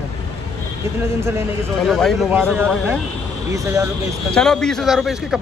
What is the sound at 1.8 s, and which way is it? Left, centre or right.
Speech, centre.